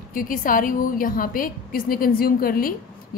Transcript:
क्योंकि सारी वो यहाँ पे किसने कंज्यूम कर ली?